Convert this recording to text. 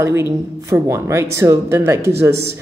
Evaluating for 1, right? So then that gives us